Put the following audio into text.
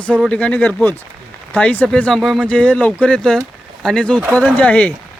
सर्व ठिकाणी घरपोच. थाई सफेद जांभळ म्हणजे हे लवकर येतं आणि जो उत्पादन जे आहे.